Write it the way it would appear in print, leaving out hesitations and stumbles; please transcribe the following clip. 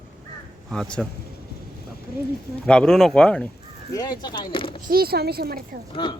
अच्छा, घाबरू नको हा. आणि यायचं काय नाही. श्री स्वामी समर्थ. हा.